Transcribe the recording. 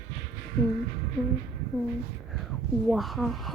Wow.